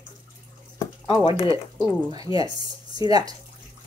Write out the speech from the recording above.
Oh, I did it. Ooh, yes. See that?